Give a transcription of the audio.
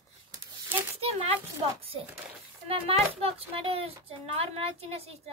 Next match box. நம்ம match box மாதிரி ஒரு நார்மலாக சின்ன சைஸில்.